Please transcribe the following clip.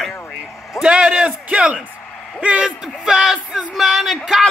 That is Killins. He is the fastest man in college.